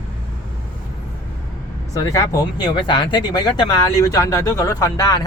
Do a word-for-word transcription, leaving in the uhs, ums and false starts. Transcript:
สวัสดีครับผมเหี่ยวไปสารเทคนิคมันก็จะมารีวิวจอดอยตู้กับรถฮอนด้านะ